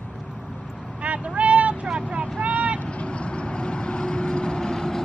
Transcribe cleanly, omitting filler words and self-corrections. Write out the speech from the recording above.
At the rail, trot, trot, trot.